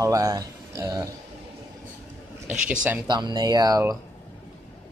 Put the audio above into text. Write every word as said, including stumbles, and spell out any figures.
Ale eh, ještě jsem tam nejel.